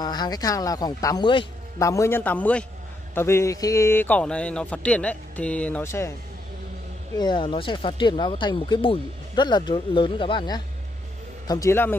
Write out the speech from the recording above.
Hàng khách hàng là khoảng 80 x 80. Tại vì khi cỏ này nó phát triển đấy thì nó sẽ phát triển nó thành một cái bụi rất là lớn các bạn nhé. Thậm chí là mình.